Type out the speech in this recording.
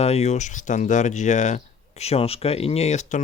Już w standardzie książkę i nie jest to